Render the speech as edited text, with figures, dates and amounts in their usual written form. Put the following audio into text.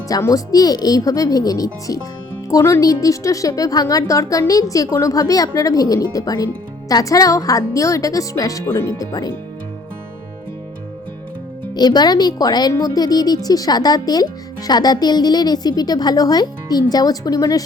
চামচ দিয়ে এইভাবে ভেঙে নিচ্ছি। কোনো নির্দিষ্ট শেপে ভাঙার দরকার নেই, যে কোনোভাবেই আপনারা ভেঙে নিতে পারেন। তাছাড়াও হাত দিয়েও এটাকে স্ম্যাশ করে নিতে পারেন। এবার আমি কড়াইয়ের মধ্যে দিয়ে দিচ্ছি সাদা তেল। সাদা তেল দিলে রেসিপিটা ভালো হয়। 3 চামচ পরিমাণে।